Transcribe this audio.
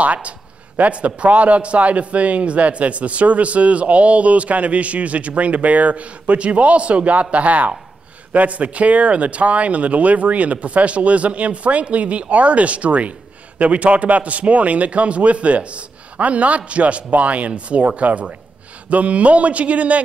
That's the product side of things, that's the services, all those kind of issues that you bring to bear. But you've also got the how. That's the care and the time and the delivery and the professionalism and, frankly, the artistry that we talked about this morning that comes with this. I'm not just buying floor covering. The moment you get in that